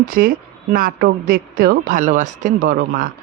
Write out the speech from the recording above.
মঞ্চে নাটক দেখতেও ভালোবাসতেন বড় মা।